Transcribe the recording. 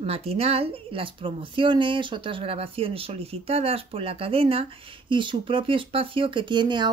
Matinal, las promociones, otras grabaciones solicitadas por la cadena y su propio espacio que tiene.